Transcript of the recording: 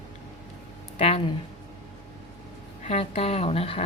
กัน 59 นะคะ